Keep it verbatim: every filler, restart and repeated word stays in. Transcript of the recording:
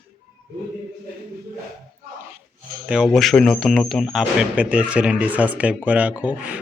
তাই অবশ্যই নতুন নতুন আপডেট পেতে চ্যানেলটি সাবস্ক্রাইব করে রাখো।